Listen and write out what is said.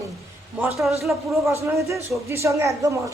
মশলা টশলা পুরো কষানো হয়েছে, সবজির সঙ্গে একদম।